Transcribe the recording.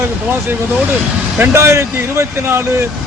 துவா செய்வதோடு 2024.